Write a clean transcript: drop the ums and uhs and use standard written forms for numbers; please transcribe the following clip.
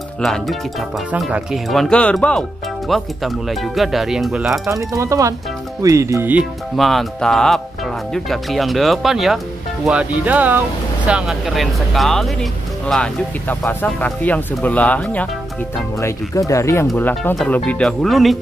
Lanjut kita pasang kaki hewan kerbau. Wow, kita mulai juga dari yang belakang nih teman-teman. Widih, mantap. Lanjut kaki yang depan ya. Wadidaw, sangat keren sekali nih. Lanjut kita pasang kaki yang sebelahnya. Kita mulai juga dari yang belakang terlebih dahulu nih.